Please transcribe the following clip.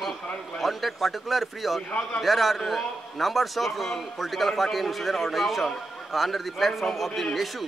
On that particular period, there are numbers of political party and student organization under the platform of the NESO.